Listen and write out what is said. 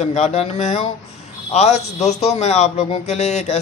Garden में हूँ। आज दोस्तों मैं आप लोगों के लिए एक